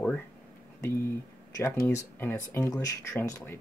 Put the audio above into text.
The Japanese and its English translate.